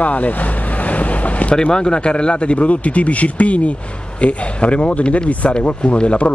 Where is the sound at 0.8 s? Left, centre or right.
Left.